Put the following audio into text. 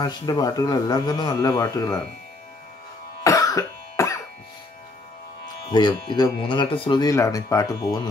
മാഷിന്റെ പാട്ടുകളെല്ലാം തന്നെ നല്ല പാട്ടുകളാണ്. ഇത് മൂന്ന് ഘട്ട ശ്രുതിയിലാണ് ഈ പാട്ട് പോകുന്നത്.